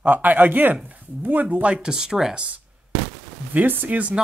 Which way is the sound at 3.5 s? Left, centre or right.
Right.